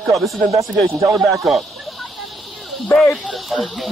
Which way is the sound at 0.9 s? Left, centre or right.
Right.